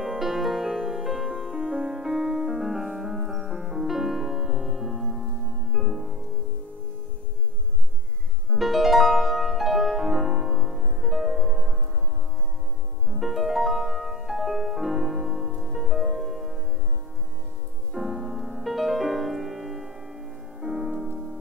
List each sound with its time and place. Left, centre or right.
0.0 s music: centre
1.6 s music: centre
8.5 s music: centre
13.1 s music: centre
17.9 s music: centre